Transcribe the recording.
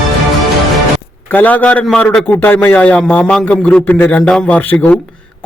കലാകാരന്മാരുടെ കൂട്ടായ്മയായ മാമാങ്കം ഗ്രൂപ്പിന്റെ രണ്ടാം വാർഷികവും.